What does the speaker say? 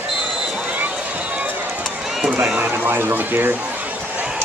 Quarterback Landon Lizer on the carry.